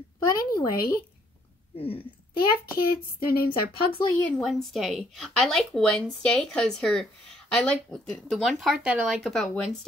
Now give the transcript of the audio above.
But anyway, they have kids. Their names are Pugsley and Wednesday. I like Wednesday because I like the one part that I like about Wednesday.